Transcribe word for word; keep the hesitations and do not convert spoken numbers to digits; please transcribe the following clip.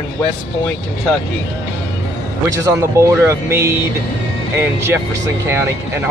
In West Point, Kentucky, which is on the border of Meade and Jefferson County and